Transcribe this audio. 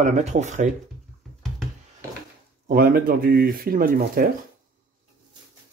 Va la mettre au frais. On va la mettre dans du film alimentaire.